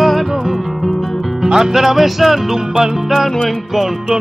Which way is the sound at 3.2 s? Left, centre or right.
Centre.